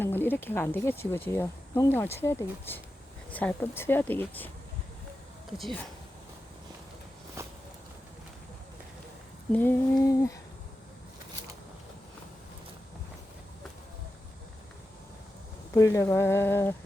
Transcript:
건 이렇게가 안 되겠지, 그지요? 농장을 쳐야 되겠지. 살금 쳐야 되겠지. 그지요? 네. 벌레가.